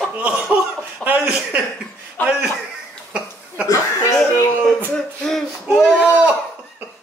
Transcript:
Hij is... Wow!